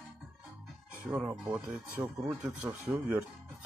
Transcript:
Все работает, все крутится, все вертится.